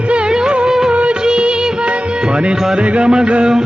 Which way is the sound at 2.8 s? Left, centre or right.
Right.